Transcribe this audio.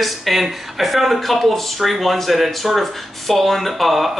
And I found a couple of stray ones that had sort of fallen.